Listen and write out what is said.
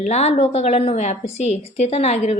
ಎಲ್ಲ ಲೋಕಗಳನ್ನು ವ್ಯಾಪಿಸಿ ಸ್ಥಿತನಾಗಿರುವೆ.